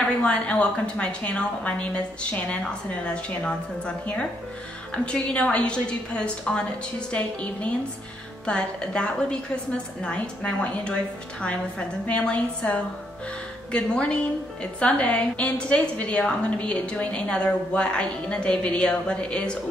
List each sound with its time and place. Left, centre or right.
0.2 s a woman's voice: centre
12.1 s a woman's voice: centre